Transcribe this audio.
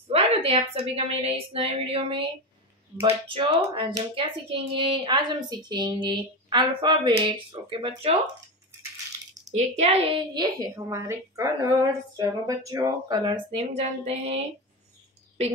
स्वागत है आप सभी का मेरे इस नए वीडियो में। बच्चों, आज हम क्या सीखेंगे? आज हम सीखेंगे अल्फाबेट्स। ओके बच्चों, ये क्या है? ये है हमारे कलर्स। चलो बच्चों, कलर्स नेम जानते हैं।